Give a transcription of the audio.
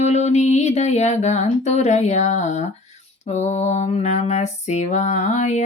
నీ దయగాంతురయా. ఓం నమః శివాయ.